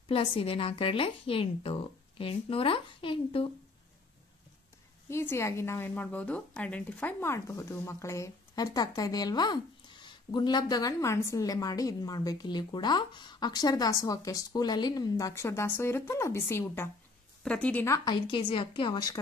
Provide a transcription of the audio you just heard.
Plus ಇದೆ, ನಾಲ್ಕೆರಡಲೆ ಎಂಟು, 808. ಈಸಿಯಾಗಿ ನಾವೇನು ಮಾಡ್ಬೋದು? ಐಡೆಂಟಿಫೈ ಮಾಡಬಹುದು ಮಕ್ಕಳೇ. ಅರ್ಥ ಆಗ್ತಾ ಇದೆ ಅಲ್ವಾ? ಗುಣಲಬ್ಧಗಳನ್ನ ಮನಸ್ಸಲ್ಲೇ ಮಾಡಿ ಇದು ಮಾಡ್ಬೇಕು. ಇಲ್ಲಿ ಕೂಡ ಅಕ್ಷರದಾಸೋಹಕ್ಕೆ, ಸ್ಕೂಲಲ್ಲಿ ನಿಮ್ದು ಅಕ್ಷರದಾಸೋಹ ಇರುತ್ತಲ್ಲ, ಬಿಸಿ ಊಟ, ಪ್ರತಿದಿನ 5 ಕೆಜಿ ಅಕ್ಕಿ ಅವಶ್ಯಕತೆ.